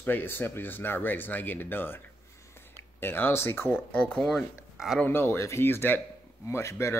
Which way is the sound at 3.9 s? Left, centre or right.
Left.